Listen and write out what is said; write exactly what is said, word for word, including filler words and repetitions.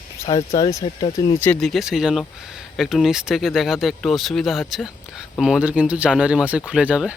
চারি সাইডটা হচ্ছে নিচের দিকে, সেই জন্য একটু নিচ থেকে দেখাতে একটু অসুবিধা হচ্ছে। তো মন্দির কিন্তু জানুয়ারি মাসে খুলে যাবে।